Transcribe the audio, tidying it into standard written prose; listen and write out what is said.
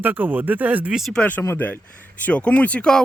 Таково, ДТС 201 модель. Все, кому цікаво.